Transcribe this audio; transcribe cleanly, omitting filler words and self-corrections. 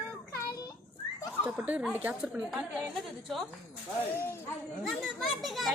கஷ்டப்பட்டு ரெண்டு கேப்சர் பண்ணியிருக்கேன். என்னது?